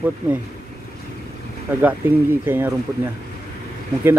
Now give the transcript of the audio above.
Rumput nih agak tinggi kayaknya rumputnya. Mungkin.